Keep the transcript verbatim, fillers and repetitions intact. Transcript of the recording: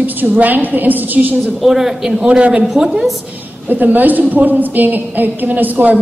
To rank the institutions of order in order of importance, with the most importance being uh, given a score of